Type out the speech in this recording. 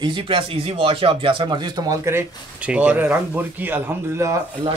Easy press easy wash है, आप जैसा मर्जी इस्तेमाल करें। और रंग बुर की अल्हम्दुलिल्लाह अल्लाह।